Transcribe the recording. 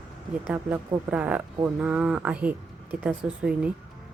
जिथं आपला कोपरा कोना आहे तिथं असं सुईने.